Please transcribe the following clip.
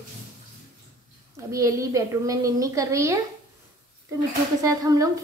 अभी Eli bedroom में निन्नी कर रही है, तो मिट्ठू के साथ हम लोग।